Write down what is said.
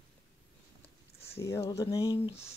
See all the names.